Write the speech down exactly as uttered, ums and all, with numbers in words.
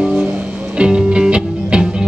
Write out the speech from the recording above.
(no speech)